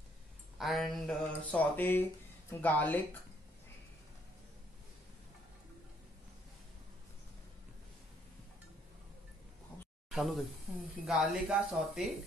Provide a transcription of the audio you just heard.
And saute garlic. Garlic are sauteed.